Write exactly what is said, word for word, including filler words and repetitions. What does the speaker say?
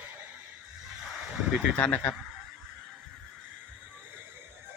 ดูทิวทัศน์นะครับ